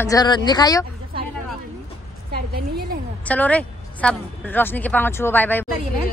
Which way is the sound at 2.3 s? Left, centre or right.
Right.